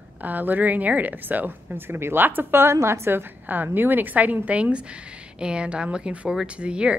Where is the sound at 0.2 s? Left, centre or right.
Right.